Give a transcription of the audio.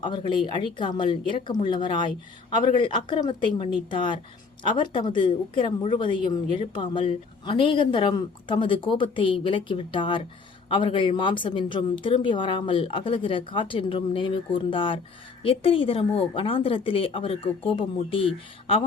அவர்களை அழிக்காமல் இரக்கமுள்ளவராய் அவர்கள் அக்கிரமத்தை மன்னித்தார். அவர் தமது உக்கிரம் முழுவதையும் எழுப்பாமல் அநேகந்தரம் தமது கோபத்தை விலக்கிவிட்டார். அவர்கள் மாம்சம் என்றும் திரும்பி வராமல் அகலுகிற காற்றென்றும் நினைவு கூர்ந்தார். எத்தனை தரமோ வனாந்திரத்திலே அவருக்கு கோபம் மூட்டி.